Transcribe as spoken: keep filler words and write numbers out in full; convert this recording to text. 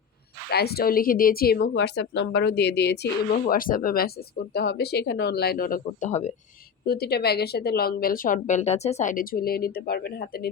প্রাইসটাও লিখে দিয়েছি, ইমো হোয়াটসঅ্যাপ নাম্বারও দিয়ে দিয়েছি। ইমো হোয়াটসঅ্যাপে মেসেজ করতে হবে, সেখানে অনলাইন অর্ডার করতে হবে। প্রতিটা ব্যাগের সাথে long belt, short belt আছে, সাইডে ঝুলিয়ে নিতে পারবেন, হাতে নিতে।